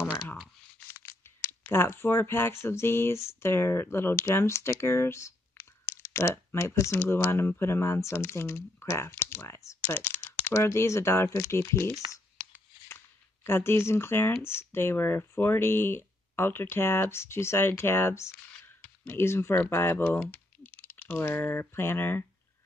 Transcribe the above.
Walmart haul. Got 4 packs of these. They're little gem stickers, but might put some glue on them and put them on something craft-wise. But 4 of these, $1.50 a piece. Got these in clearance. They were 40 ultra tabs, two-sided tabs. Might use them for a Bible or planner.